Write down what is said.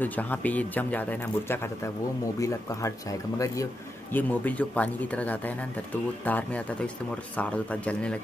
तो जहाँ पे ये जम जाता है ना, मुर्चा खा जाता है, वो मोबिल आपका हट जाएगा। मगर ये मोबिल जो पानी की तरह जाता है ना अंदर, तो वो तार में आता है, तो इससे मोटर साड़ होता है, जलने लगता।